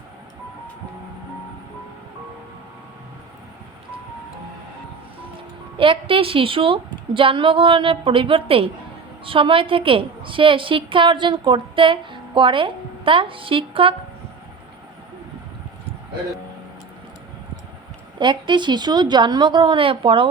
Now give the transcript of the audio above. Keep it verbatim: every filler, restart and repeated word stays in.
একটি শিশু জন্মগ্রহণের পরিবর্তে সময় থেকে সে শিক্ষা অর্জন করতে করে তার শিক্ষক। একটি শিশু জন্মগ্রহণের পর।